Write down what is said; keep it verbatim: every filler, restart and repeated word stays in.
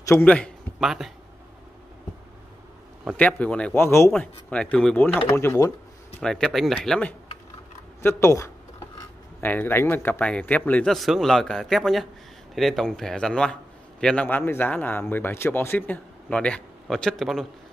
Trung đây, bát đây. Còn tép thì con này quá gấu này, con này từ mười bốn học bốn chấm bốn. Con này tép đánh đẩy lắm này, rất tổ. Này đánh với cặp này tép lên rất sướng, lời cả tép đó nhá. Thế đây tổng thể dàn loa thì em đang bán với giá là mười bảy triệu bao ship nhé. Loa đẹp, loa chất cho bác luôn.